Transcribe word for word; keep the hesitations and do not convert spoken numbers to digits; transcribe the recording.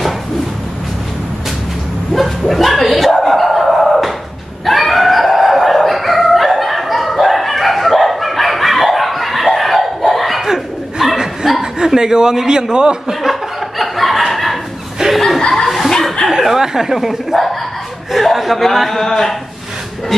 Nega wangi biang do. Apa? Akape mai.